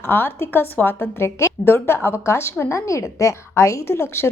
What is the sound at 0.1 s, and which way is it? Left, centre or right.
A woman's voice, left.